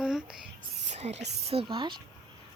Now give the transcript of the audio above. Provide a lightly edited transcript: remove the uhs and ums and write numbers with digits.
Sarısı var.